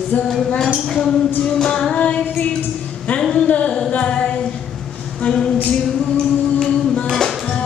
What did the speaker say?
A lamp unto my feet and a light unto my